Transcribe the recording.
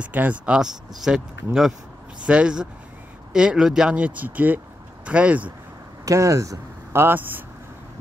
15, As, 7, 9, 16. Et le dernier ticket, 13, 15, As,